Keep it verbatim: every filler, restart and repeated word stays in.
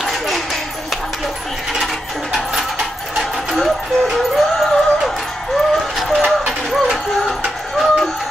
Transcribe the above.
Your hands and stomp your feet.